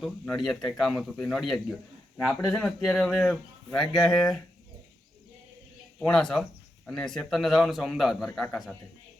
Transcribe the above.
નડિયાદ કંઈ કામ હતું તો એ નડિયાદ ગયો. ને આપણે છે ને અત્યારે હવે વાગ્યા છે 5:45 અને શેતરને જવાનું છે અમદાવાદ મારા કાકા સાથે.